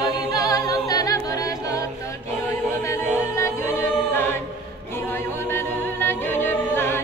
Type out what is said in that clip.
Dallam tele varázslattal, kihajol belőle gyönyörű lány, kihajol belőle gyönyörű lány.